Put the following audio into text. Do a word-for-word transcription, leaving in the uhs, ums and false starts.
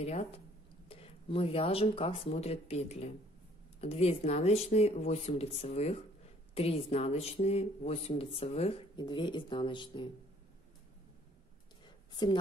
Ряд мы вяжем, как смотрят петли. две изнаночные, восемь лицевых, три изнаночные, восемь лицевых и две изнаночные.